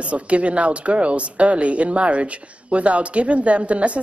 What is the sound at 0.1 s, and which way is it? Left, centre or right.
A woman's voice, right.